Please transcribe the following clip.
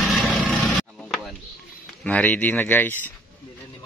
Among kuan. Na ready na, guys.